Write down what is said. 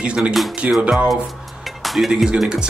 He's gonna get killed off? Do you think he's gonna continue?